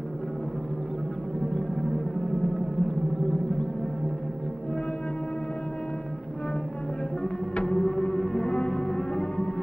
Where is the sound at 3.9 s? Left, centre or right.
Centre.